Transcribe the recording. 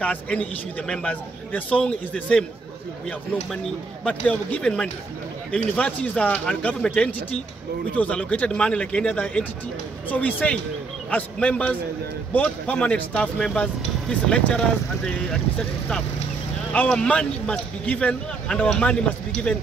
Has any issue with the members. The song is the same. We have no money, but they have given money. The university is a government entity which was allocated money like any other entity. So we say, as members, both permanent staff members, these lecturers and the administrative staff, our money must be given, and our money must be given.